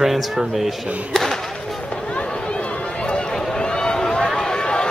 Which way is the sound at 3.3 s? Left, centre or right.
Centre.